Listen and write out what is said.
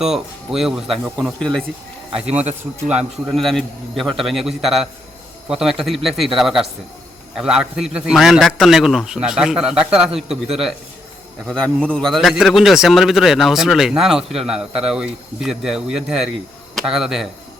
তো ওই অবস্থা। আমি কোন হসপিটাল আইছি, আইসি মধ্যে আমি স্টুডেন্টের আমি ব্যাপারটা ভেঙে গেছি। তারা প্রথম একটা স্লিপ লাগছে, এটা আবার কাটছে, এরপর আরেকটা স্লিপ লাগছে। মানে ডাক্তার নেই কোনো? না, ডাক্তার আছে ওই তো ভিতরে। এরপর আমি মধুপুর বাজারে গেছি। ডাক্তার কোন জায়গায়, চেম্বারের ভিতরে না হসপিটালে? না না, হসপিটাল না, তারা ওই বিজের দেয়, ওই দেয় আর কি, টাকাটা দেয়।